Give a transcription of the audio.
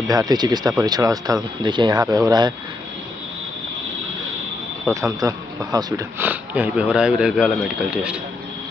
अभ्यर्थी चिकित्सा परीक्षण स्थल देखिए यहाँ पे हो रहा है। प्रथम तो हॉस्पिटल यहीं पे हो रहा है रेलवे वाला मेडिकल टेस्ट।